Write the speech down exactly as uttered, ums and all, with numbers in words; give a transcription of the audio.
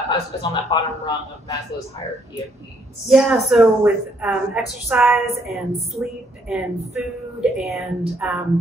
Is on that bottom rung of Maslow's hierarchy of needs? Yeah, so with um, exercise and sleep and food and um,